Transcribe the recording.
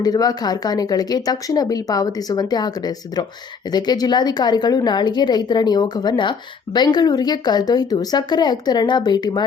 ಕಾರ್ಖಾನೆಗಳಿಗೆ ತಕ್ಷಣ ಬಿಲ್ ಪಾವತಿಸುವಂತೆ ಆಗ್ರಹಿಸಿದರು. ಇದಕ್ಕೆ ಜಿಲ್ಲಾಧಿಕಾರಿಗಳು ನಾಳೆಗೆ ರೈತರ ನಿಯೋಗವನ್ನ ಬೆಂಗಳೂರಿಗೆ ಕರೆದೊಯ್ದು ಸಕ್ಕರೆ ಆಯುಕ್ತರನ್ನ ಭೇಟಿ.